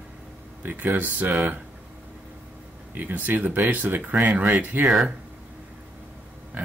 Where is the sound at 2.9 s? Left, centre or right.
Right.